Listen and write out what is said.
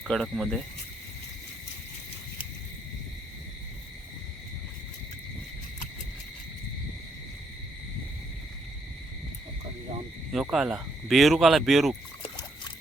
कडकमध्ये. यो का आला बेरूक, आला बेरूक.